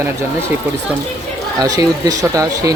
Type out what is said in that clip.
জন্য সেই পরিশ্রম, সেই উদ্দেশ্যটা, সেই।